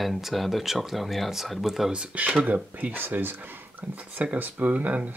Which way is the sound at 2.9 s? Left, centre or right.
Right.